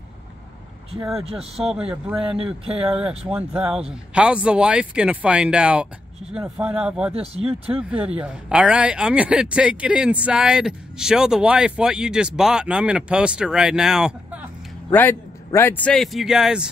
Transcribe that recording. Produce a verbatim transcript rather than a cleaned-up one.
Jared just sold me a brand new K R X one thousand. How's the wife gonna find out? She's gonna find out by this YouTube video. All right, I'm gonna take it inside, show the wife what you just bought, and I'm gonna post it right now. Ride, ride safe, you guys.